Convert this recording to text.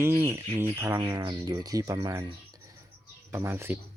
นี้มีพลังงานอยู่ที่ประมาณ 10